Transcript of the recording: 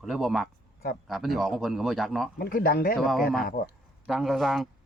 ก็เลยบ่มัก ครับ มันสิออกของเพิ่นก็บ่จักเนาะ มันคือดังแท้ แต่ว่า 85พ่อ ดังก็สร้าง